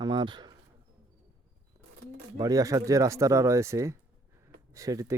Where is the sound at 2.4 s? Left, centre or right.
Centre.